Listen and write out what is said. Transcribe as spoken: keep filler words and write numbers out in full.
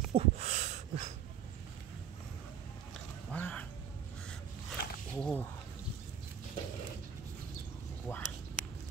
Uh, uh. Wah. Oh. Wah.